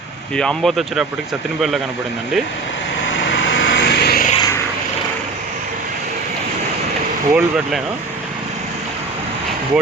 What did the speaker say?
ఈ ఆంబోత్ వచ్చేటప్పటికి సత్తెనపల్లిలో కనపడిందండి. Old bed line.